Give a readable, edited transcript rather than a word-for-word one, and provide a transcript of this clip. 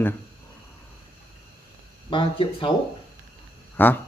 3,6 triệu. Hả?